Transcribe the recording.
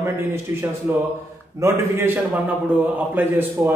Government ఇన్స్టిట్యూషన్స్లో notification పడినప్పుడు apply చేసుకోవాలి.